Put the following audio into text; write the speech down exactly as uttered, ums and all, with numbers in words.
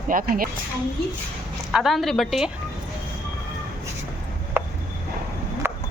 ಯಾಕೆ ಹಂಗೆ ಅದ ಅಂದ್ರಿ ಬಟ್ಟಿ?